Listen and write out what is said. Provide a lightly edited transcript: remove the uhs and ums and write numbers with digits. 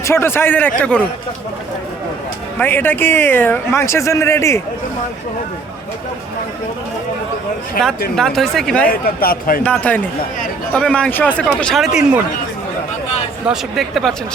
ছোট সাইজের একটা গরু ভাই, এটা কি মাংসের জন্য রেডি? দাঁত হয়েছে কি ভাই? এটা দাঁত হয়নি। দাঁত হয়নি, তবে মাংস আছে কত? 3.5 মণ। দর্শক দেখতে পাচ্ছেন।